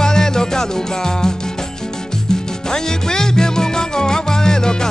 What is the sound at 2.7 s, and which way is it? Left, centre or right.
Music, left.